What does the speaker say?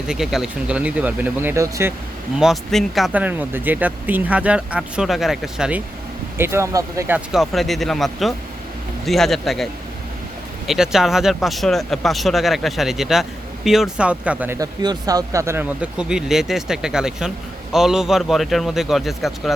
থেকে কালেকশনগুলো নিতে পারবেন। এবং এটা হচ্ছে মসলিন কাতানের মধ্যে, যেটা 3800 টাকার একটা শাড়ি, এটাও আমরা আপনাদের আজকে অফারে দিয়ে দিলাম মাত্র 2000 টাকায়। এটা 4500 টাকার একটা শাড়ি, যেটা পিওর সাউথ কাতান। এটা পিওর সাউথ কাতানের মধ্যে খুবই লেটেস্ট একটা collection, all over বডিটার মধ্যে গর্জিয়াস কাজ করা।